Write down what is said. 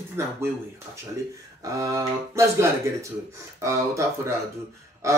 And Wewe, actually. Let's go ahead and get into it. Without further ado.